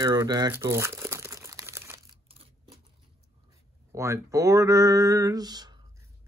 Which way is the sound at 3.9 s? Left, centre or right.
Centre.